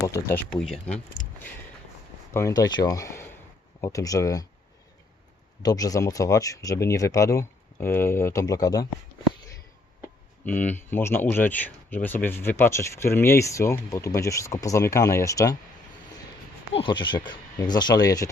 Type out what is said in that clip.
To też pójdzie. Nie? Pamiętajcie o tym, żeby dobrze zamocować, żeby nie wypadł tą blokadę. Można użyć, żeby sobie wypatrzeć, w którym miejscu, bo tu będzie wszystko pozamykane jeszcze. No chociaż jak zaszalejecie,